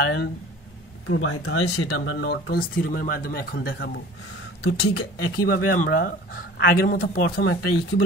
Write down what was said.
Current প্রবাহিত হয় সেটা আমরা নর্টনস থিওরেমের মাধ্যমে এখন দেখাবো। তো ঠিক একইভাবে আমরা আগের মতো প্রথম একটা।